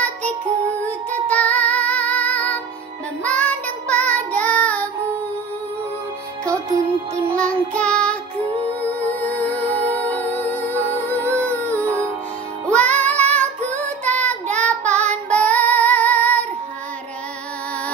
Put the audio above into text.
Hatiku tetap memandang padamu, kau tuntun langkahku. Walau ku tak dapat berharap.